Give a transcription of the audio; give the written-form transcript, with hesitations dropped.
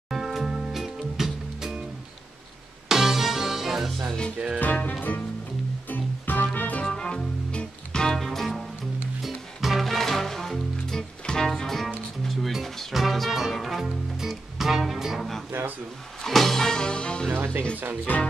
Yeah, that sounded good. Should we start this part over? I don't think so. No, I think it sounded good.